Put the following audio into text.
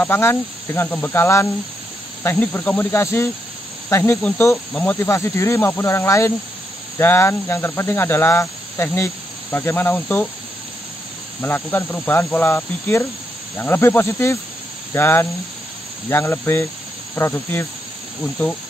Lapangan dengan pembekalan teknik berkomunikasi, teknik untuk memotivasi diri maupun orang lain, dan yang terpenting adalah teknik bagaimana untuk melakukan perubahan pola pikir yang lebih positif dan yang lebih produktif untuk.